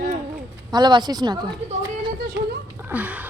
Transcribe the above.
ভালোবাসিস না তো।